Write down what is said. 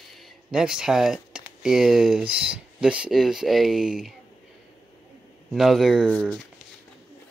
Next hat is, this is another